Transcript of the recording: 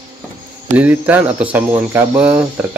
Lilitan atau sambungan kabel.